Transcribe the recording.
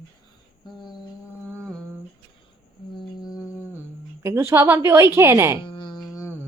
একদম সব হাম্পি ওই খেয়ে নেয়।